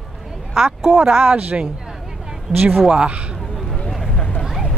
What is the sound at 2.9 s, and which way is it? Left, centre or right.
Speech, right.